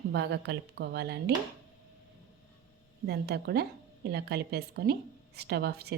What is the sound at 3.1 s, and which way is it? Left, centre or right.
A woman's voice, right.